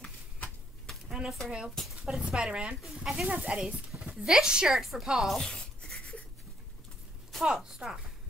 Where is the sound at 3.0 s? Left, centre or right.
Centre.